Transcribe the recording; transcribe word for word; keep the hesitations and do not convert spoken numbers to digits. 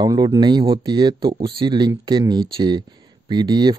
Download नहीं होती है तो उसी लिंक के नीचे P D F.